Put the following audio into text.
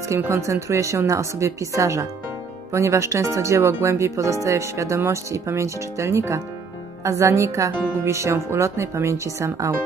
Koncentruje się na osobie pisarza, ponieważ często dzieło głębiej pozostaje w świadomości i pamięci czytelnika, a zanika, gubi się w ulotnej pamięci sam autor.